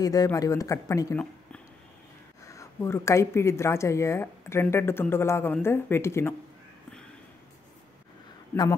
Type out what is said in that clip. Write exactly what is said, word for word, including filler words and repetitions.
இதே மாதிரி வந்து கட் பண்ணிக்கணும். ஒரு கைப்பிடி திராட்சையை ரெண்டு ரெண்டு துண்டுகளாக வந்து வெட்டிக்கணும். நம்ம.